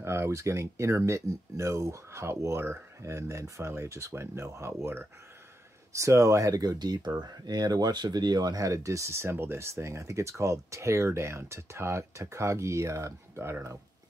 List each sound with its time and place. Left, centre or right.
0.0 s speech: right
5.9 s speech: right
8.0 s speech: right
8.4 s speech: right